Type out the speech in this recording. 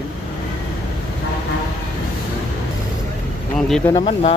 Dito naman.